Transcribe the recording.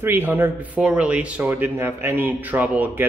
300 before release, so I didn't have any trouble